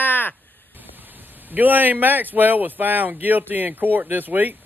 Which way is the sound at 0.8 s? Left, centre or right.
Right.